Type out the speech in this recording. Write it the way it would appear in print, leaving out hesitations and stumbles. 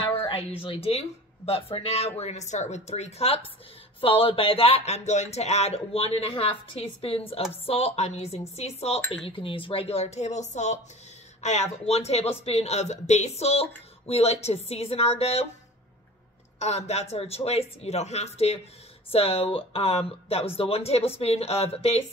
I usually do, but for now we're going to start with 3 cups. Followed by that, I'm going to add 1.5 teaspoons of salt. I'm using sea salt, but you can use regular table salt. I have 1 tablespoon of basil. We like to season our dough. That's our choice. You don't have to. So that was the 1 tablespoon of basil.